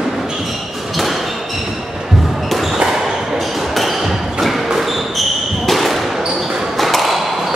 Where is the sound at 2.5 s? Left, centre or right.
Centre.